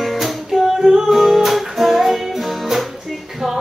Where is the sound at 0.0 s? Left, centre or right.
Centre.